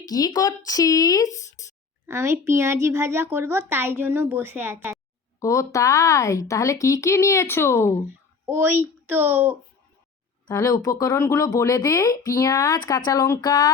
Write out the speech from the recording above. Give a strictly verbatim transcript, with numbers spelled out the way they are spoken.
কি করছিস? আমি পেঁয়াজি ভাজা করব, তাই জন্য বসে আছি। ও তাই, তাহলে কি কি নিয়েছো? ওই তো। তাহলে উপকরণগুলো বলে দেই। পেঁয়াজ, কাঁচা লঙ্কা।